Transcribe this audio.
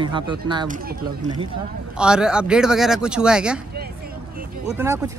यहाँ पे उतना उपलब्ध नहीं था। और अपडेट वगैरह कुछ हुआ है क्या? उतना कुछ।